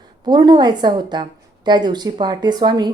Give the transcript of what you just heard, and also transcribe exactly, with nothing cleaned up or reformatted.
पूर्ण व्हायचा होता. त्या दिवशी पहाटे स्वामी.